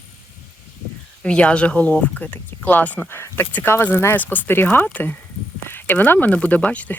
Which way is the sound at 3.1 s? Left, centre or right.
Left.